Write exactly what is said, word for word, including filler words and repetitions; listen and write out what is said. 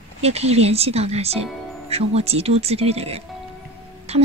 也可以联系到那些生活极度自律的人。他们。